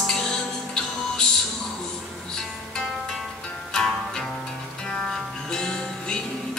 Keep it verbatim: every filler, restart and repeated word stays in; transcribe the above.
Que en tus ojos me vi.